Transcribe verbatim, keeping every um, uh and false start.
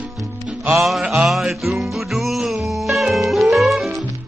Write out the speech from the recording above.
Ai, ai, tunggu dulu.